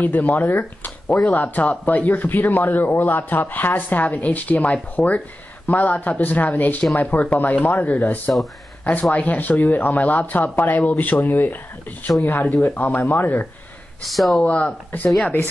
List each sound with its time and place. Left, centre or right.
0.0 s a man's voice: left
14.0 s speech: centre
14.4 s speech: left